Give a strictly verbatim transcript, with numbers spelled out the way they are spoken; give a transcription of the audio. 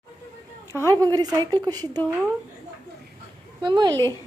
ಯಾರು ಬಂಗಾರಿ ಸೈಕಲ್ ಖುಷಿದ್ದು? ಮೆಮ್ಮು ಎಲ್ಲಿ?